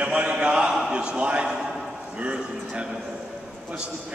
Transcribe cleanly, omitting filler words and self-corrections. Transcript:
Almighty God, who gives life on earth and in heaven, bless the